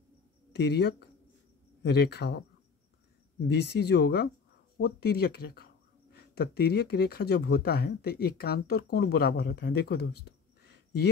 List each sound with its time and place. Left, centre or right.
0.6 s speech: left